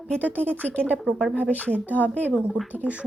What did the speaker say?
ভেতর থেকে চিকেনটা প্রপারভাবে সেদ্ধ হবে এবং উপর থেকে।